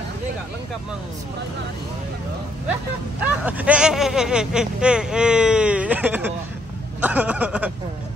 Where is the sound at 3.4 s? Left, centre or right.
Centre.